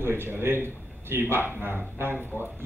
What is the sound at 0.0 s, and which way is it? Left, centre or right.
A man's voice, right.